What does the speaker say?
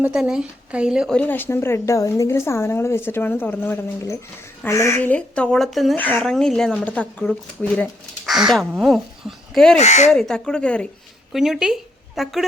തന്നെ കയ്യിൽ ഒരു കഷ്ണം ബ്രെഡോ എന്തെങ്കിലും സാധനങ്ങൾ വെച്ചിട്ട് വേണം തുറന്നു വിടണമെങ്കിൽ. അല്ലെങ്കിൽ തോളത്തുനിന്ന് ഇറങ്ങില്ല നമ്മുടെ തക്കുട് വീരൻ. എന്റെ അമ്മോ, കയറി കയറി തക്കുട് കയറി. കുഞ്ഞുട്ടി തക്കുട്.